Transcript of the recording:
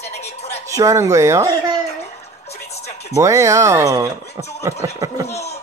쇼하는 거예요? 뭐예요?